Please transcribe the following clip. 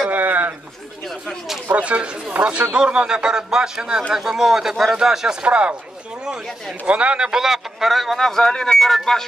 Процедурно не передбачена, так би мовити, передача справ. Вона не була, вона взагалі не передбачена.